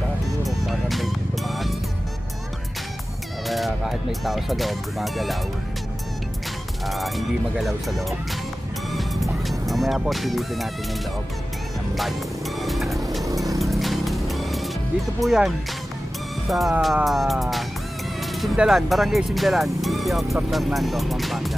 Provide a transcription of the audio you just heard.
Saka siguro para medyo tumaas. Para kahit may tao sa loob gumagalaw, hindi magalaw sa loob. Mamaya po silipin natin yung loob ng van. Dito po yan sa Sindalan, Barangay Sindalan, City of San Fernando, Pampanga.